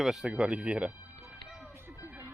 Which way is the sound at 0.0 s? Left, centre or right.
Centre.